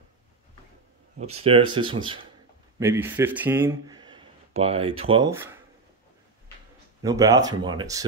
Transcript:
Upstairs, this one's maybe 15 by 12. No bathroom on it.